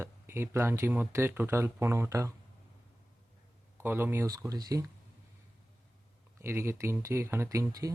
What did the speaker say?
এই প্লান্টটির মধ্যে টোটাল 15টা কলম ইউজ করেছি, এদিকে 3টি, এখানে 3টি।